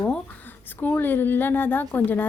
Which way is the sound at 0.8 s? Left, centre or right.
Left.